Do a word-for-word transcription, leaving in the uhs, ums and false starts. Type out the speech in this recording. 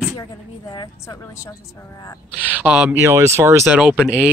Are going to be there, so it really shows us where we're at. Um, you know, as far as that Open A.